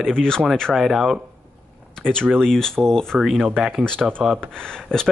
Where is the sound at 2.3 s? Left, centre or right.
Centre.